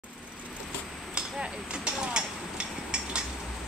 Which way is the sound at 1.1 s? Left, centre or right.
Centre.